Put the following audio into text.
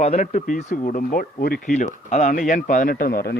18 piece കൂടുമ്പോൾ 1 kilo. അതാണ് N18 എന്ന് പറയുന്നത്.